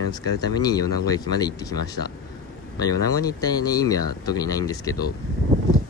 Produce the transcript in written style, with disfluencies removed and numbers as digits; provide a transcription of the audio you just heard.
を使うために米子駅まで行ってきました。まあ、米子に行ったね、意味は特にないんですけど、